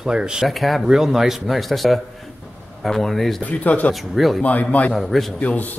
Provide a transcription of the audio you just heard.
Players. That cab, real nice, nice. That's I one of these. If you touch up, it's really my not original. Skills.